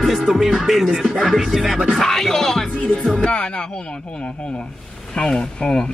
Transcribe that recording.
Pistol in business. That bitch should have a tie on. Nah, hold on, hold on, hold on. Hold on, hold on.